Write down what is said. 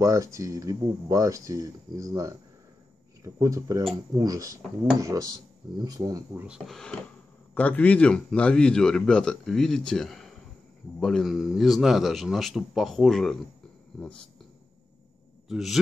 Убавьте, либо убавьте, не знаю. Какой-то прям ужас, ужас. Одним словом, ужас. Как видим на видео, ребята, видите? Блин, не знаю даже, на что похоже.